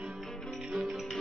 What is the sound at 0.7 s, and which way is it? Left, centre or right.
Music, centre.